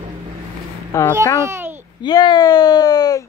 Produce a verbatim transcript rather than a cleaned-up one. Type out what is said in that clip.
Uh, count. Yay! Yay!